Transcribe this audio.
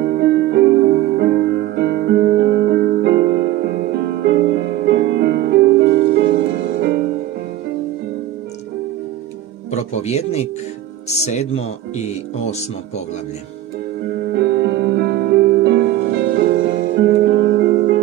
Propovjednik, 7. i 8. poglavlje.